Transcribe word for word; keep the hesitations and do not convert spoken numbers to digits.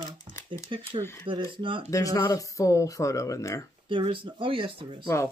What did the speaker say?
A picture that is not just, There's not a full photo in there. There is no, oh yes, there is. Well,